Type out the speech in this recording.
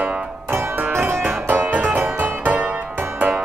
(no speech)